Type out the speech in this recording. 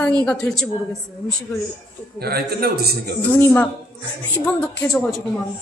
이가 될지 모르겠어요. 음식을 또 보고 아니, 끝나고 드시는 게 어떠세요? 눈이 막 희번덕해져가지고 막.